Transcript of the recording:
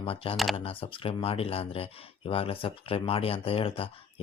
ನಮ್ಮ ಚಾನಲನ್ನು ಸಬ್ಸ್ಕ್ರೈಬ್ ಮಾಡಿಲ್ಲ ಅಂದರೆ ಇವಾಗಲೇ ಸಬ್ಸ್ಕ್ರೈಬ್ ಮಾಡಿ ಅಂತ ಹೇಳ್ತಾ.